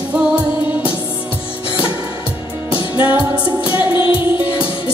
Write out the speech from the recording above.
Voice. Now to get me.